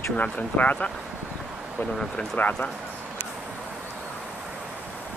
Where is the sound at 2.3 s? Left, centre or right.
Left.